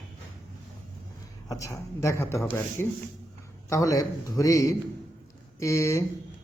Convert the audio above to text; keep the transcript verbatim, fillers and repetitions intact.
আচ্ছা, দেখাতে হবে আর কি। তাহলে ধরি এ।